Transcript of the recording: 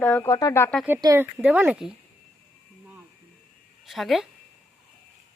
কটা ডাটা কেটে দেবা নাকি শাকে?